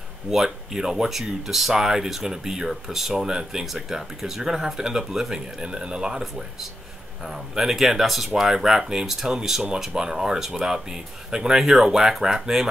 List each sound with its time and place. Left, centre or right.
0.3 s speech: centre